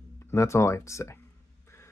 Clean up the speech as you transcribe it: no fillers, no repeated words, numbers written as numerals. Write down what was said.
And that's all I have to say.